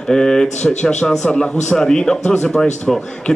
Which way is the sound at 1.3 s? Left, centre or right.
Centre.